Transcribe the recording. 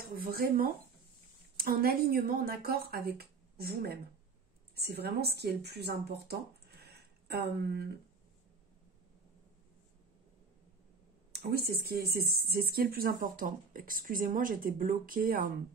Vraiment en alignement, en accord avec vous-même. C'est vraiment ce qui est le plus important. Oui, c'est ce qui est le plus important. Excusez-moi, j'étais bloquée.